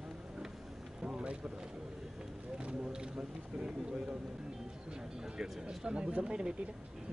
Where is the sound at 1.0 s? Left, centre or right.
Right.